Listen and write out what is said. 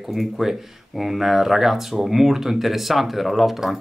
Comunque un ragazzo molto interessante, tra l'altro.